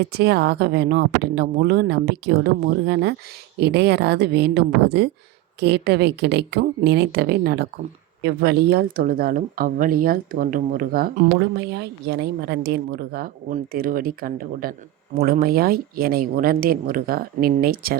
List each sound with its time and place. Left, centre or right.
0.0 s speech: right